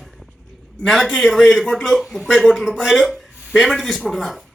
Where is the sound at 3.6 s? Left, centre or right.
Centre.